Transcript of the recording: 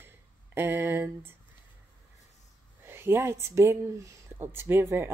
And yeah, it's been very.